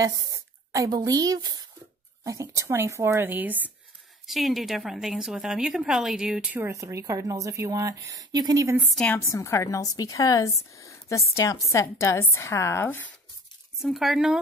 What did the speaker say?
I believe, I think 24 of these. So you can do different things with them. You can probably do 2 or 3 cardinals if you want. You can even stamp some cardinals because the stamp set does have some cardinals.